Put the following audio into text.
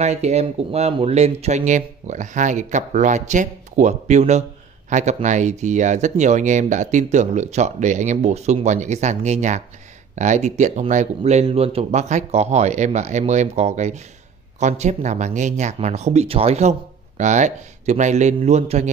Nay thì em cũng muốn lên cho anh em gọi là hai cái cặp loa chép của Pioneer. Hai cặp này thì rất nhiều anh em đã tin tưởng lựa chọn để anh em bổ sung vào những cái dàn nghe nhạc. Đấy, thì tiện hôm nay cũng lên luôn cho một bác khách có hỏi em là em ơi em có cái con chép nào mà nghe nhạc mà nó không bị chói không? Đấy, thì hôm nay lên luôn cho anh em.